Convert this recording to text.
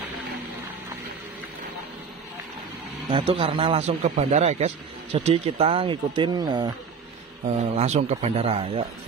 Nah, itu karena langsung ke bandara ya guys. Jadi kita ngikutin langsung ke bandara ya.